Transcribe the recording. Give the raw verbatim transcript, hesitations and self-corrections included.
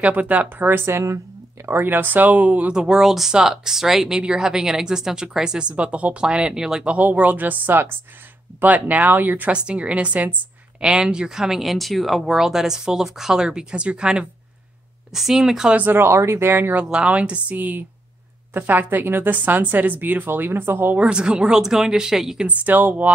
Up with that person, or, you know, so the world sucks, right? Maybe you're having an existential crisis about the whole planet and you're like, the whole world just sucks. But now you're trusting your innocence and you're coming into a world that is full of color because you're kind of seeing the colors that are already there and you're allowing to see the fact that, you know, the sunset is beautiful. Even if the whole world's, world's going to shit, you can still watch.